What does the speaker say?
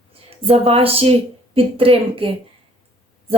За ваші підтримки.